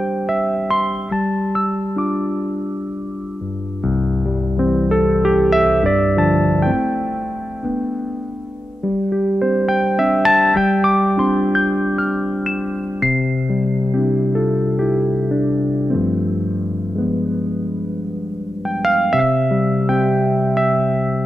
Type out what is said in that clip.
(no speech)